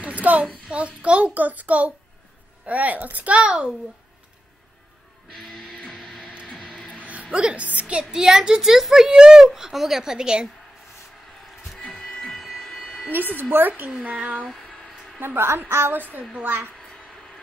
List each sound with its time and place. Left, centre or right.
0.0 s a sound: right
0.7 s a child's voice: right
5.9 s music: centre
7.1 s a woman's voice: right
7.8 s a child's voice: centre
12.3 s a sound: centre
13.1 s speech: right
15.1 s a woman's voice: right
16.0 s speech: right